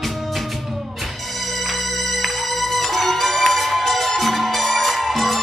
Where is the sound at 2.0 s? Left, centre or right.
Centre.